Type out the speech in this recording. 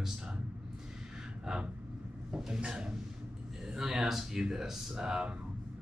Time. Thanks, man. Let me ask you this.